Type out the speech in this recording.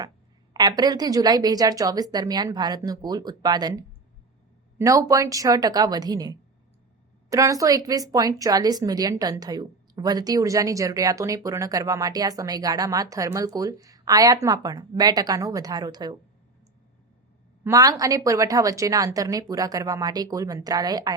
એપ્રિલથી જુલાઈ 2024 દરમિયાન ભારતનું કોલ ઉત્પાદન 9.6% વધીને 321.40 મિલિયન ટન થયું. વધતી ઉર્જાની જરૂરિયાતોને પૂર્ણ કરવા માટે આ સમયગાળામાં થર્મલ કોલ આયાતમાં પણ 2 ટકાનો વધારો થયો. માંગ અને પુરવઠા વચ્ચેના અંતરને પૂરા કરવા માટે કોલ મંત્રાલયે.